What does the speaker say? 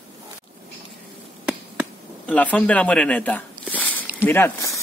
La Font de la Moreneta. Mirad.